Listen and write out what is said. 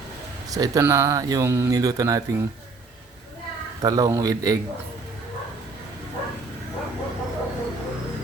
So ito na yung niluto nating talong with egg.